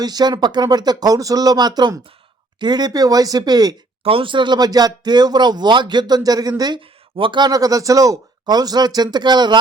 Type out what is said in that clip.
విషయాన్ని పక్కన పెడితే కౌన్సిల్లో మాత్రం టీడీపీ వైసీపీ కౌన్సిలర్ల మధ్య తీవ్ర వాగ్యుద్ధం జరిగింది. ఒకానొక దశలో కౌన్సిలర్ చింతకాయల.